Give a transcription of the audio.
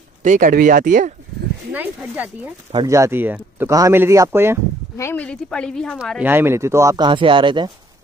तो ये कट भी जाती है? नहीं, फट जाती है। फट जाती है। तो कहाँ मिली थी आपको ये? यहीं मिली थी, पड़ी हुई हमारे। यहाँ ही मिली थी। तो आप कहाँ से आ रहे थे?